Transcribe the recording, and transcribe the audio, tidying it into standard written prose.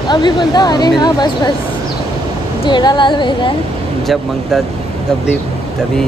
अभी बोलता अरे हाँ बस बस, जेठालाल भेजा है। जब मांगता तब भी तभी।